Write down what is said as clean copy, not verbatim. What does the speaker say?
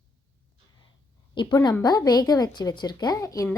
இப்போ நம்ம வேக வச்சு வச்சுருக்க இந்த